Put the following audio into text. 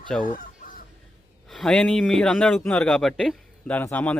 ఇచ్చావు అవన్నీ మీరు అందరూ అడుగుతున్నారు కాబట్టి దానికి సమాధానం.